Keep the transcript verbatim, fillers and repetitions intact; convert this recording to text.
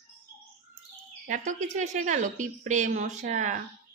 এত কিছু এসে গেল, পিঁপড়ে, মশা।